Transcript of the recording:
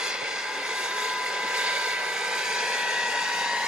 (no speech)